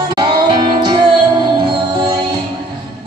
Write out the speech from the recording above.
Trong chân người.